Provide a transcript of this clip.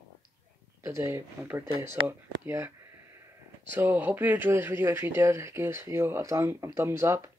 The day of my birthday, so yeah. So hope you enjoyed this video. If you did, give this video a thumbs up.